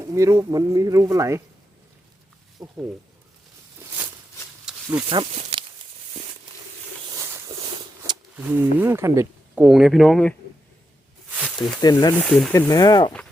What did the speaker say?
มีรูปเหมือนมีรูปไหล โอ้โห หลุดครับ คันเบ็ดโกงเนี่ยพี่น้องเลย ตื่นเต้นแล้วตื่นเต้นแล้ว